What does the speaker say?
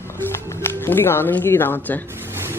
우리가 아는 길이 나왔지?